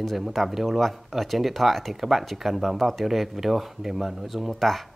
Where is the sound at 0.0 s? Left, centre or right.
Centre.